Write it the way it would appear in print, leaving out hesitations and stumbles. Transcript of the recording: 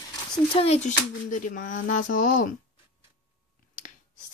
신청해주신 분들이 많아서.